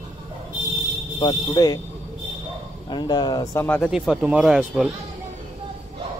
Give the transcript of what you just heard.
For today and some Agati for tomorrow as well.